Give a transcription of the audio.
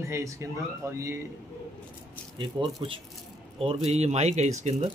है इसके अंदर, और ये एक और कुछ और भी ये माइक है इसके अंदर।